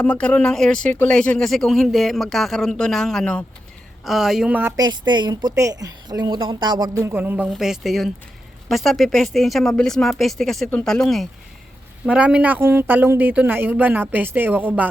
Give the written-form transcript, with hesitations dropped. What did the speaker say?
Magkaroon ng air circulation kasi kung hindi, magkakaroon to ng ano, yung mga peste, yung puti. Kalimutan kong tawag dun kung anong bang peste yun. Basta pipestein siya, mabilis mapeste kasi itong talong eh. Marami na akong talong dito na yung iba na peste, ewan ko ba.